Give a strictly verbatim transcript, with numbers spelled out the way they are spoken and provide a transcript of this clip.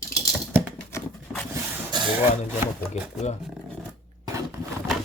뭐가 하는지 한번 보겠고요.